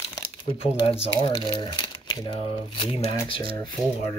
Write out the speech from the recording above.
We pull that Zard or, you know, VMAX or Full Art.